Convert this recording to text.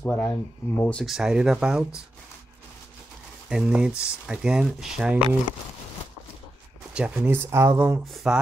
What I'm most excited about, and it's again SHINee Japanese album.